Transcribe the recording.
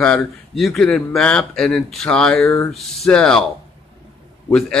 Pattern. You can map an entire cell with